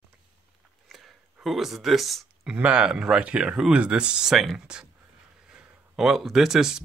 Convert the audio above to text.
Who is this man right here? Who is this saint? Well, this is